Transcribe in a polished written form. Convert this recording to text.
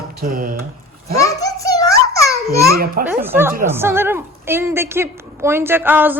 Yaptı. Öyle yaparsan acır ama. Sanırım elindeki oyuncak ağzına.